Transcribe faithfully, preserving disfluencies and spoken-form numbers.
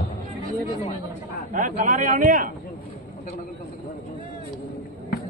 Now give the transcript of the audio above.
ᱦᱮᱸ, ᱛᱟᱞᱟᱨᱮ ᱩᱱᱤᱭᱟ।